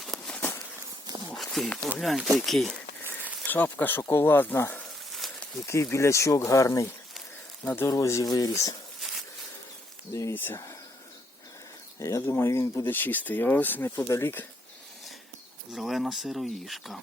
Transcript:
Ух ти, погляньте, який шапка шоколадна, який білячок гарний на дорозі виріс. Дивіться. Я думаю, він буде чистий. А ось неподалік зелена сироїжка.